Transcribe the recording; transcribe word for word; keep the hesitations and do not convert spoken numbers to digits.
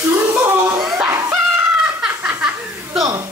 Toma!